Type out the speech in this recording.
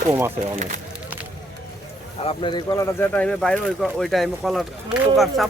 কম আছে অনেক। আর আপনার এই কলাটা যে টাইমে বাইরে ওই টাইমে কলার পোকার চাপ।